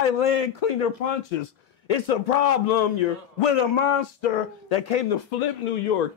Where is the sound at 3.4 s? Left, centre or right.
Left.